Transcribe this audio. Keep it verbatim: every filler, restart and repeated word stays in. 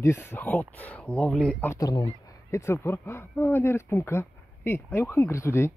This hot, lovely afternoon. It's Surfer. Ah, there is Punka. Hey, are you hungry today?